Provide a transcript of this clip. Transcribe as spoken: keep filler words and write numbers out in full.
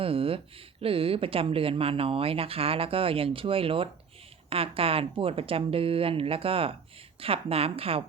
อ หรือประจำเดือนมาน้อยนะคะ แล้วก็ยังช่วยลด อาการปวดประจำเดือน แล้วก็ขับน้ำขาว